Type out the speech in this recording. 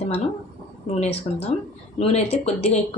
మనం నూనె వేసుకుందాం. నూనె అయితే కొద్దిగా ఎక్కువ.